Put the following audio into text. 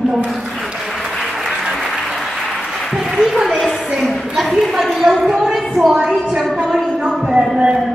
Per chi volesse la firma dell'autore, fuori c'è un tavolino per.